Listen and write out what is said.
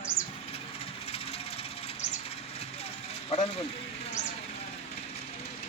పడనుకోండి.